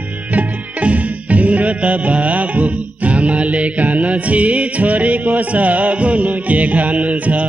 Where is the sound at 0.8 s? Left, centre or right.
Right.